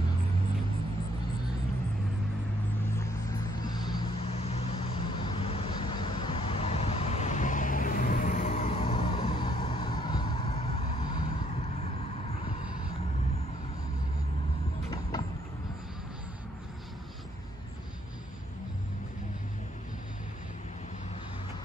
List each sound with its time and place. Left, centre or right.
3.6 s vehicle: centre
14.9 s vehicle: centre